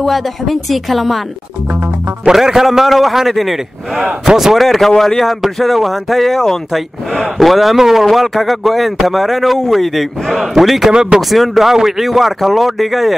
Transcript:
Dhawaada xubintii Kalamaan. Wareer Kalamaano, waxaan idin idhi foos wareerka waaliyahan bulshada wahantay ee oontay, wadaamuhu walwaal kaga go'een, tamaarana u weydey, weli kama bogsiin dhaawicii waarka loo dhigaye.